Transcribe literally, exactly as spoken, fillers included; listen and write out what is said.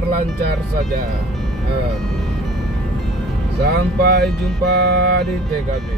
Lancar saja. Amin. Sampai jumpa di T K B.